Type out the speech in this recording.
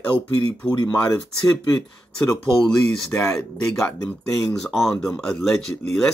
LPD Poody might have tipped it to the police that they got them things on them, allegedly.